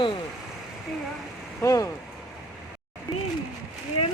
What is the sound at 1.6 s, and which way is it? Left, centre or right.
Speech, left.